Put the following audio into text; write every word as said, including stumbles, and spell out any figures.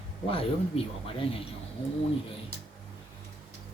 ว่าเดี๋ยวมันบีบออกมาได้ไงโอ้นี่เลย